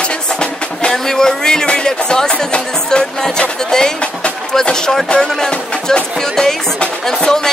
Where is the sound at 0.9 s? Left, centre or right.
Centre.